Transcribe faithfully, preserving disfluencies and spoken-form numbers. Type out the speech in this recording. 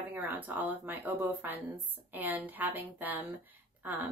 Around to all of my oboe friends and having them um,